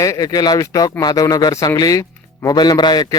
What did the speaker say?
AK live stock, Madhavnagar, Sangli. Mobile number आहे.